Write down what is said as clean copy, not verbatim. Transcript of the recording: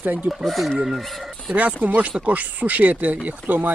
протеїну. Рязку можна також сушити, як хто має.